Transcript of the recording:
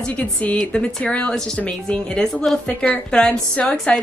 As you can see, the material is just amazing. It is a little thicker, but I'm so excited.